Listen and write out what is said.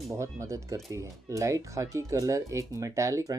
बहुत मदद करती है। लाइट खाकी कलर एक मेटालिक।